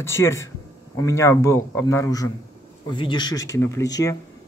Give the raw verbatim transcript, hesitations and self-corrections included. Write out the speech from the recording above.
Червь у меня был обнаружен в виде шишки на плече.